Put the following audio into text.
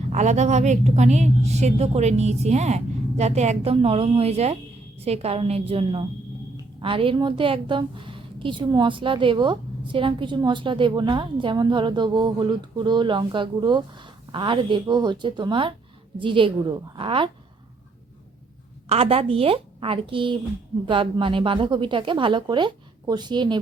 আলাদাভাবে একটুখানি সেদ্ধ করে নিয়েছি, হ্যাঁ, যাতে একদম নরম হয়ে যায় সেই কারণের জন্য। আর এর মধ্যে একদম কিছু মশলা দেব, সেরকম কিছু মশলা দেব না, যেমন ধরো দেবো হলুদ গুঁড়ো, লঙ্কা গুঁড়ো, আর দেবো হচ্ছে তোমার জিরে গুঁড়ো আর আদা দিয়ে আর কি মানে বাঁধাকপিটাকে ভালো করে কষিয়ে নেব।